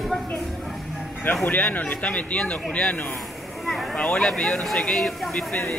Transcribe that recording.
Mirá Juliano, le está metiendo Juliano. Paola pidió no sé qué, bife.